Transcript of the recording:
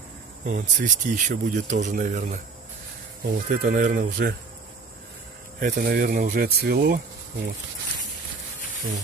Вот, цвести еще будет тоже, наверное. Вот это, наверное, уже отцвело. Вот.